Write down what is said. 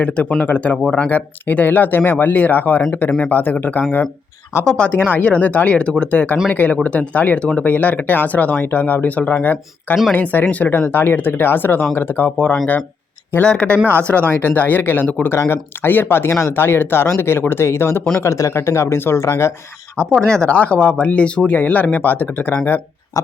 எடுத்து பொண்ணு கழுத்தில் போடுறாங்க. இதை எல்லாத்தையுமே வள்ளி ராகவா ரெண்டு பேருமே பார்த்துக்கிட்டு இருக்காங்க. அப்போ பார்த்தீங்கன்னா ஐயர் வந்து தாலி எடுத்து கொடுத்து கண்மணி கையில் கொடுத்து அந்த தாலி எடுத்து கொண்டு போய் எல்லாருக்கிட்டையும் ஆசீர்வாதம் வாங்கிட்டு வாங்க அப்படின்னு சொல்கிறாங்க. கண்மணியும் சரின்னு சொல்லிட்டு அந்த தாலி எடுத்துக்கிட்டு ஆசீர்வாதம் வாங்குறதுக்காக போகிறாங்க. எல்லாருக்கிட்டையுமே ஆசீர்வாதம் வாங்கிட்டு வந்து ஐயர் கையில் வந்து கொடுக்குறாங்க. ஐயர் பார்த்தீங்கன்னா அந்த தாலி எடுத்து அரவிந்த் கையில் கொடுத்து இதை வந்து பொண்ணு கழுத்தில் கட்டுங்க அப்படின்னு சொல்கிறாங்க. அப்போ உடனே அதை ராகவா, வள்ளி, சூர்யா எல்லாருமே பார்த்துக்கிட்டு இருக்கிறாங்க.